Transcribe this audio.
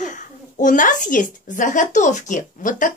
У нас есть заготовки. Вот.